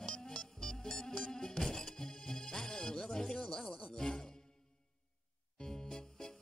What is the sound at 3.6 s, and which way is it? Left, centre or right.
Music, left.